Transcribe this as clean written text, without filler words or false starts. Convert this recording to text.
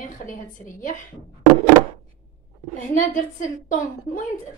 نخليها تريح. هنا درت ال thon. المهم.